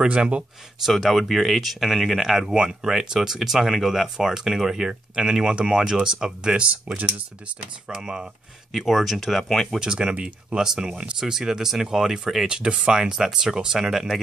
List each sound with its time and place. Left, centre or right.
0.0 s speech: right
1.0 s speech: centre
7.9 s speech: centre
8.7 s speech: centre
9.8 s speech: centre
12.4 s speech: centre